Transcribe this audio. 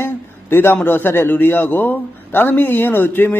သွေးသားမတော်စပ်တဲ့လူတွေရောကိုသားသမီးအရင်လိုကျွေးမွေး။